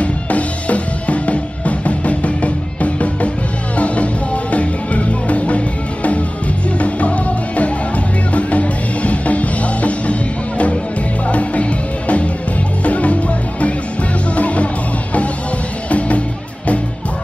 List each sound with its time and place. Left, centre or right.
0.0 s drum kit: left
3.7 s music: left
6.8 s music: left
11.2 s music: left